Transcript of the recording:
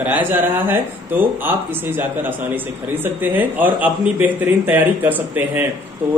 कराया जा रहा है, तो आप इसे जाकर आसानी से खरीद सकते हैं और अपनी बेहतरीन तैयारी कर सकते हैं। तो।